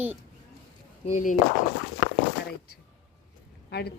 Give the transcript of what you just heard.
நீலி நொச்சி. கரெக்ட். அடுத்து.